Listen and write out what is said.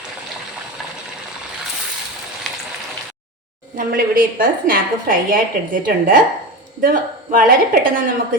നമ്മളിവിടെ ഇപ്പോൾ snack fry ആയിട്ട് എടുത്തിട്ടുണ്ട്. ഇത് വളരെ പെട്ടെന്ന് നമുക്ക്